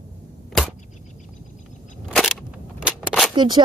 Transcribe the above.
Good shot.